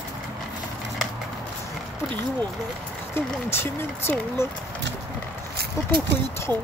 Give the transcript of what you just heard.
不理我了，都往前面走了，都不回头。